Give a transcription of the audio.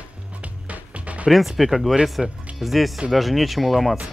В принципе, как говорится, здесь даже нечему ломаться.